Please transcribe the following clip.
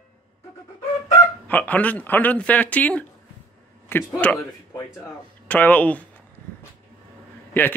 113? It's probably if you point it at. Try a little. Yeah,